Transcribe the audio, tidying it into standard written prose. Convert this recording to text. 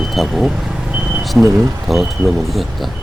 타고 시내를 더 둘러보기로 했다.